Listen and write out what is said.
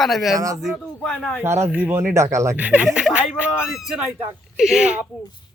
বানাবেন। তো উপায় নাই। সারা জীবনই ডাকা লাগবে। ভাই বলার ইচ্ছে নাই তাক। আপু।